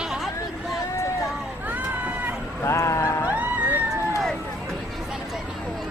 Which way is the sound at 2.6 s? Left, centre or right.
Left.